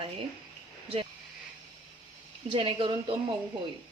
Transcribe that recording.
आहे, जेणेकरून तो मऊ होईल.